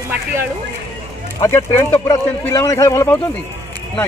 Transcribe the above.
ମାଟି ଆଳୁ। ଆଜ୍ଞା, ଟ୍ରେଣ୍ଡ ତ ପୁରା ଚେଞ୍ଜ, ପିଲାମାନେ ଖାଇବା ଭଲ ପାଉଛନ୍ତି। ନାଇଁ।